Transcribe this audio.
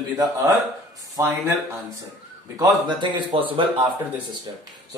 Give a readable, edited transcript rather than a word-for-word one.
Be the our final answer, because nothing is possible after this step. So.